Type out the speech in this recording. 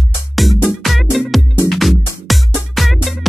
(no speech)